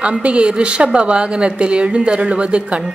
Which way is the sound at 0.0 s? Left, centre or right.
Right.